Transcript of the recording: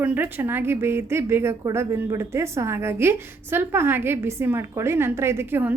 ಚೆನ್ನಾಗಿ ಬೇಯುತ್ತೆ, ಬೇಗ ಕೂಡ ಬೆಂದ್ಬಿಡುತ್ತೆ. ಸೊ ಹಾಗಾಗಿ ಸ್ವಲ್ಪ ಹಾಗೆ ಬಿಸಿ ಮಾಡ್ಕೊಳ್ಳಿ. ನಂತರ ಇದಕ್ಕೆ ಒಂದು